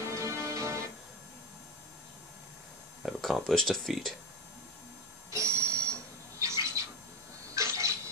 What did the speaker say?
I've accomplished a feat.